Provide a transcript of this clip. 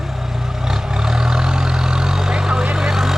ไปเขาเฮ็ด